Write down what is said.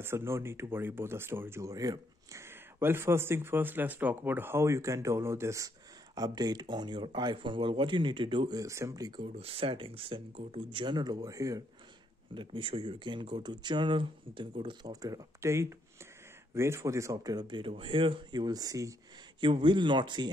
So no need to worry about the storage over here. Well, first thing first, let's talk about how you can download this update on your iPhone. Well, what you need to do is simply go to settings, then go to general over here. Let me show you again. Go to general, then go to software update. Wait for the software update over here. You will not see